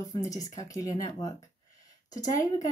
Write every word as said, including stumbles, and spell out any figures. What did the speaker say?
From the Dyscalculia Network. Today we're going